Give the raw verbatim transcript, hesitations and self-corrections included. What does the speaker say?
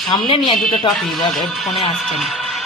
সামনে নিয়ে দুটো টফি, ফোনে আসছে না।